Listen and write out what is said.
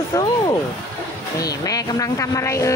สู้ๆนี่แม่กำลังทำอะไรเอ่